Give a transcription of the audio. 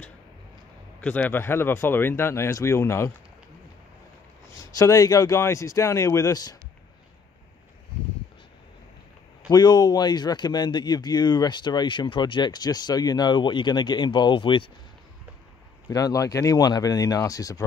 Because they have a hell of a following, don't they, as we all know. So there you go, guys. It's down here with us. We always recommend that you view restoration projects just so you know what you're going to get involved with. We don't like anyone having any nasty surprises.